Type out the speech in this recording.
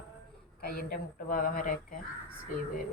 കയ്യിന്റെ മുട്ടുഭാഗം വരെയൊക്കെ സ്ലീവ് വരും.